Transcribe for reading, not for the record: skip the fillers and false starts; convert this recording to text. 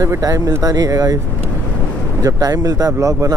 भी टाइम मिलता नहीं है गाइस, जब टाइम मिलता है ब्लॉग बना।